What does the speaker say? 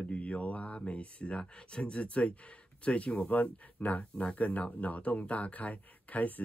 旅游啊、美食啊，甚至最近我不知道哪个脑洞大开，开始。